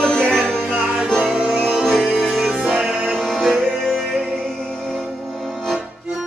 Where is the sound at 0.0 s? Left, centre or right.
Centre.